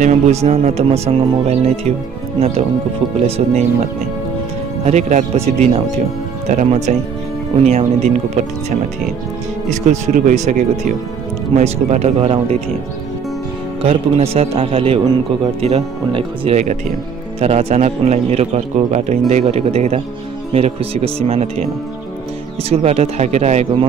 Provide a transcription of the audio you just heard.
बारेमा बुझ्न न त मसँग मोबाइल नै थियो, न त उनको फुपूलाई सोध्ने हिम्मत नै। हरेक रातपछि दिन आउँथ्यो, तर म चाहिँ उनी आउने दिनको प्रतीक्षामा थिएँ। स्कुल सुरु भइसकेको थियो। म स्कुलबाट घर आउँदै थिएँ। घर पुग्न साथ आँखाले उनको घरतिर उनलाई खोजिरहेका थिएँ, तर अचानक उनलाई मेरो घरको बाटो हिँड्दै गरेको देख्दा मेरो खुसीको सिमाना थिएन। स्कुलबाट थाकेर आएको म।